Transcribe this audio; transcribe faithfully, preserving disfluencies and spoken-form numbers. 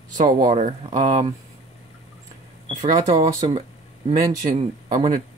salt water. Um, I forgot to also mention, I'm gonna